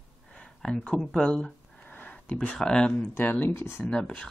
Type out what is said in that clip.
Ein Kumpel. Der Link ist in der Beschreibung.